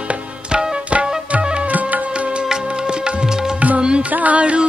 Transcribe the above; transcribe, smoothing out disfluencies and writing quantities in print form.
મમતાળું.